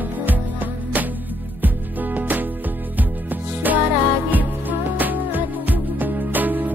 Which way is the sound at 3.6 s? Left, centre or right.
Right.